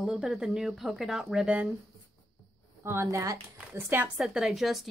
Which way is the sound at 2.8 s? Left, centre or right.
Right.